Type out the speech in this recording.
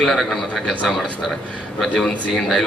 ಆಗಿ ನಮ್ಮ ಹತ್ರ ಕೆಲಸ ಮಾಡಿಸ್ತಾರೆ. ಪ್ರತಿಯೊಂದು ಸೀನ್, ಡೈಲಾಗ್.